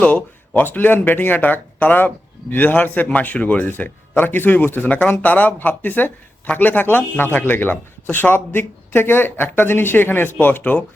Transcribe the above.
Australian batting attack তারা দেদারসে মার শুরু করে দিয়েছে, তারা কিছুই বুঝতেছে না, কারণ তারা ভাবতেছে থাকলে থাকলাম, না থাকলে গেলাম। তো সব দিক থেকে একটা জিনিসই এখানে স্পষ্ট।